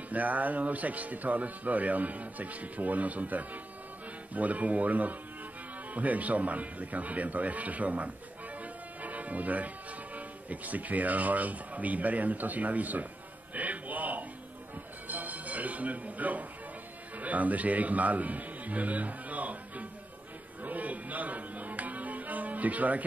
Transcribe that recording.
Nej, det var nog 60-talets början, 62 eller något sånt där. Både på våren och på högsommaren, eller kanske rent av efter sommaren. Och där exekverar Harald Wiberg en av sina visor. Det är bra. Det är som en blå. Anders-Erik Malm. Tycks vara.